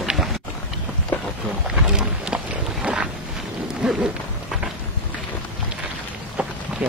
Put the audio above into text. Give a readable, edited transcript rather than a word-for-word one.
โอเค